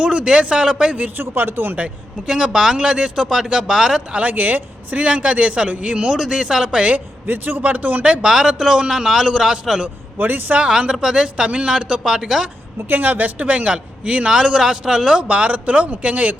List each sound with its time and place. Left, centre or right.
0.0 s speech: right
1.1 s speech: right
2.2 s a man's voice: centre
4.1 s speech: right
6.1 s a man's voice: centre
6.9 s a man's voice: right
7.6 s speech: right
8.2 s a man's voice: centre
10.2 s speech: right
10.6 s speech: right
12.9 s speech: right
13.4 s a man's voice: right; by 15.2 s centre
15.2 s speech: right